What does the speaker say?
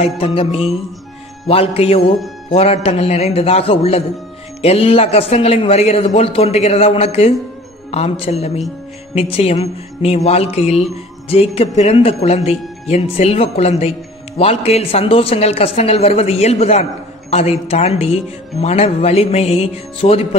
தங்கமே, வாழ்க்கையோ போராட்டங்கள் நிறைந்ததாக உள்ளது. எல்லா கஷ்டங்களையும் வருகிறது போல் தோன்றுகிறதா உனக்கு? ஆம் செல்லமே, நிச்சயம் நீ வாழ்க்கையில் ஜெயிக்க பிறந்த குழந்தை, என் செல்வ குழந்தை. வாழ்க்கையில் சந்தோஷங்கள் கஷ்டங்கள் வருவது இயல்புதான். அதை தாண்டி மன வலிமையை சோதிப்பது.